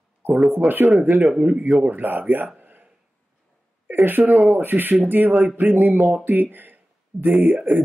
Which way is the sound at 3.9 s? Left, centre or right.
Right.